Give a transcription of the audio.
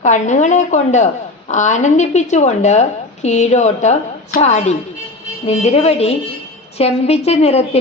കണ്ണുകളെ കൊണ്ട് ആനന്ദിപ്പിച്ചുകൊണ്ട് കീഴോട്ട് ചാടി. നിന്തിരുവടി ചെമ്പിച്ച നിറത്തിൽ.